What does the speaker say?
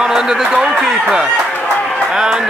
Under the goalkeeper. And